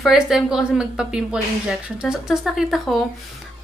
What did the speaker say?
First time ko kasi magpa-pimple injection. Tapos nakita ko,